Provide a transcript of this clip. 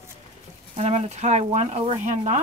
And I'm going to tie one overhand knot.